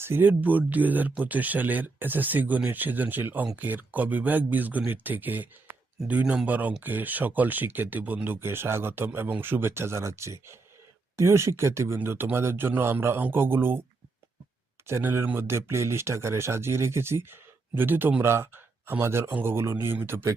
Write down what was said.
Sylhet board 2025 সালের SSC গণিত সৃজনশীল অঙ্কের ক বিভাগ বীজগণিত থেকে 2 নম্বর অঙ্কে সকল শিক্ষার্থী বন্ধুকে স্বাগতম এবং শুভেচ্ছা জানাচ্ছি। প্রিয় শিক্ষার্থী বন্ধু, তোমাদের জন্য আমরা অঙ্কগুলো চ্যানেলের মধ্যে প্লে লিস্ট আকারে সাজিয়ে রেখেছি। যদি তোমরা আমাদের অঙ্কগুলো নিয়মিত।